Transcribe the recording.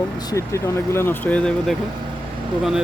Sheet টিট অনেকগুলো নষ্ট হয়ে যাবে। দেখুন দোকানের।